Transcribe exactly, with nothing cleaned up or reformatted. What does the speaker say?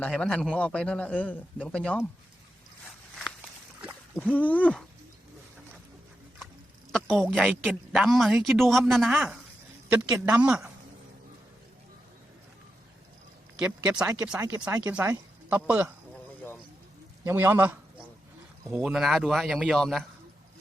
นะเห็นมันหันหัวออกไปนั่นแหละเออเดี๋ยวมันก็ยอม โอ้โห ตะโกกใหญ่เกล็ดดำอ่ะให้คิดดูครับนานา จนเกล็ดดำอ่ะ เก็บเก็บสายเก็บสายเก็บสายเก็บสายต็อปเปอร์ ยังไม่ยอม ยังไม่ยอมเหรอ โอ้โหนานาดูฮะยังไม่ยอมนะ